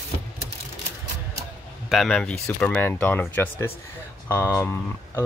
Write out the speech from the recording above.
Batman v Superman Dawn of Justice. A